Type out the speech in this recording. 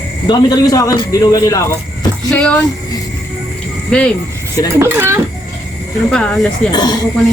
Dami talaga sa akin. Dinugan nila ako. Siya yun. Game. Sila Ubus na. Ano pa, last yan. Kukunin.